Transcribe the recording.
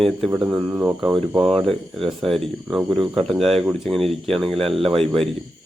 ഇവിടെ നിന്ന് നോക്കാൻ ഒരുപാട് രസമായിരിക്കും. നമുക്കൊരു കട്ടൻ ചായ കുടിച്ചിങ്ങനെ ഇരിക്കുകയാണെങ്കിൽ നല്ല വൈബായിരിക്കും.